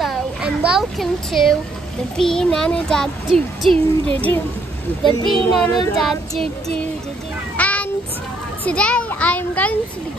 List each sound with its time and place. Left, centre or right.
0.0 s a sound: centre
2.1 s a child's voice: centre
5.0 s a child's voice: centre
5.6 s a child's voice: centre
7.5 s a sound: centre
8.6 s a child's voice: centre